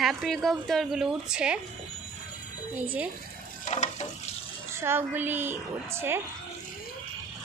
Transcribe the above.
ঝাপড়ি কবুতরগুলো উঠছে, এই যে সবগুলি উঠছে।